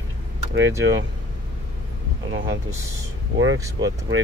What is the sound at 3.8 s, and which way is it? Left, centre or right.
Speech, right.